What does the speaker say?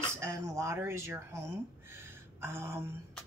And water is your home.